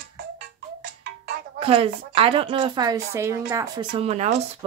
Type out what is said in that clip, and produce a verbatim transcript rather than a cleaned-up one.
'Cause I don't know if I was saving that for someone else, but.